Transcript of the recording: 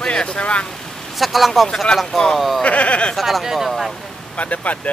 Ya, Selang. Sakalangkong, sakalangkong. Sakalangkong. Pada-pada.